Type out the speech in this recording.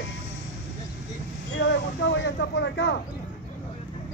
Mira, Gustavo ya está por acá.